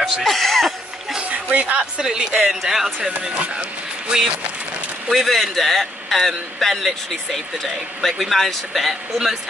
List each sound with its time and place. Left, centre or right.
0.0 s speech: centre
1.2 s a sound: right
2.0 s speech: centre
2.3 s speech: centre
3.1 s speech: right
5.1 s speech: centre